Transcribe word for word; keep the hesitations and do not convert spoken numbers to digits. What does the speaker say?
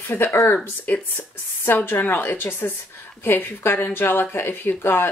For the herbs, it's so general. It just says, okay, if you've got Angelica, if you've got